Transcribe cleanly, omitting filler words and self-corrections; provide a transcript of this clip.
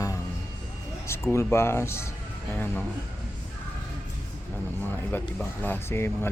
School bus, ayan o. Ano, mga iba't ibang klase, mga